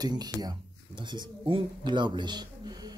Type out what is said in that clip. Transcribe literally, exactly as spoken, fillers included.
Ding hier. Das ist unglaublich.